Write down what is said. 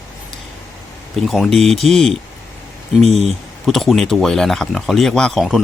เป็นของดีที่ มีพุทธคุณในตัวอยู่แล้วนะครับเนาะเขาเรียกว่าของทน